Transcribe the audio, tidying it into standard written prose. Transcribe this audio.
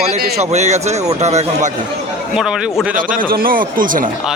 Quality সব হয়ে গেছে, ওটার এখন বাকি। মোটামুটি উঠে যাবে, তাই তো? জন্য তুলছে না।